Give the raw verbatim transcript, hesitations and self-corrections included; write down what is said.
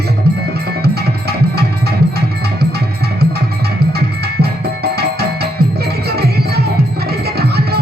எனக்கு மேலும் அடிக்க.